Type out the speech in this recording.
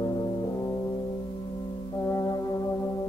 (no speech)